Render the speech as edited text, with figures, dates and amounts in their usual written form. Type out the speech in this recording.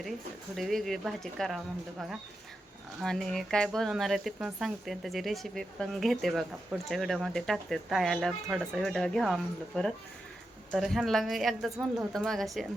थोडी वेगळी भाजी करावं म्हणलं बघा. आणि काय बनवणार आहे ते पण सांगते आणि त्याची रेसिपी पण घेते बघा, पुढच्या व्हिडिओमध्ये टाकते. तायाला थोडासा व्हिडिओ घ्यावा म्हणलं परत. तर ह्यांना मी एकदाच म्हणलं होतं मागाशी.